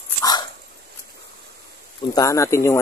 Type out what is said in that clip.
Puntahan natin yung